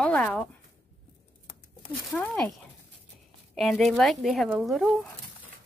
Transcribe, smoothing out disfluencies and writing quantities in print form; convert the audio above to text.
All out. Hi. And they have a little